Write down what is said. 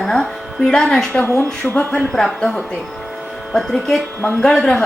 पीडा नष्ट होऊन शुभफल प्राप्त होते. पत्रिकेत मंगळ ग्रह.